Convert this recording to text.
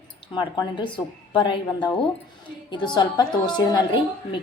ಮಾಡ್ಕೊಂಡಿನ್ರಿ, ಸೂಪರಾಗಿ ಬಂದವು. ಇದು ಸ್ವಲ್ಪ ತೋರಿಸಿದ್ನಲ್ರಿ.